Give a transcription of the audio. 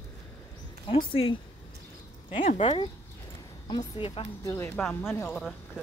I'm gonna see. Damn, bird. I'm gonna see if I can do it by money order.